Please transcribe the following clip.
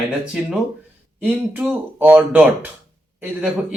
Minus চিহ্ন, into or dot. এই যে দেখো।